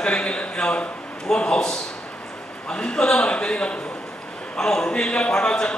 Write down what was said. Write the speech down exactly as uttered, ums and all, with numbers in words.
In our own house. మన ఇంట్లోనే మనకు తెలియనప్పుడు మనం రొటీన్గా పాఠాలు చెప్పడం.